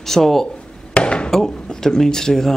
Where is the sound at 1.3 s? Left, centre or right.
Centre.